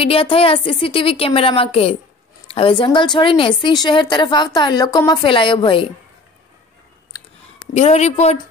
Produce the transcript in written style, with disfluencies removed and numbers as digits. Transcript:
Media થયા CCTV કેમેરામાં કેદ. હવે જંગલ છોડીને સિંહ શહેર તરફ આવતા લોકોમાં ફેલાયો ભય. Bureau report.